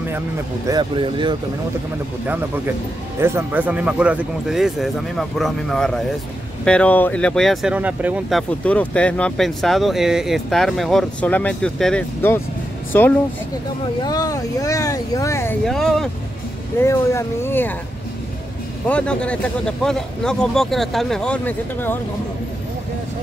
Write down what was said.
A mí me putea, pero yo le digo que a mí no me gusta que me ande puteando porque esa misma cosa, así como usted dice, esa misma prueba a mí me agarra eso. Pero le voy a hacer una pregunta. A futuro, ¿ustedes no han pensado estar mejor solamente ustedes dos solos? Es que como yo le digo yo a mi hija, vos no querés estar con tu esposa, no con vos quiero estar mejor, me siento mejor con vos.